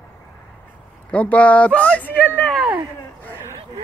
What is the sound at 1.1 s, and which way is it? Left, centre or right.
Speech, centre.